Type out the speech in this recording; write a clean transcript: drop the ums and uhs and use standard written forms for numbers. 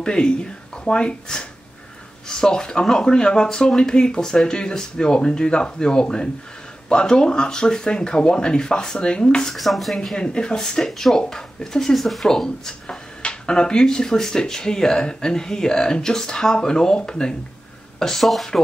Be quite soft. I'm not going to, I've had so many people say do this for the opening, do that for the opening, but I don't actually think I want any fastenings, because I'm thinking if I stitch up, if this is the front and I beautifully stitch here and here and just have an opening, a soft